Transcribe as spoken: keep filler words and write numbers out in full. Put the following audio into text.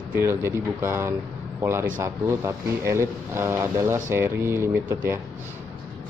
Jadi bukan Polaris satu, tapi Elite uh, adalah seri limited ya.